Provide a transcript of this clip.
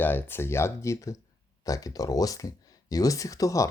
Як діти, так і дорослі, і усі, хто гарно.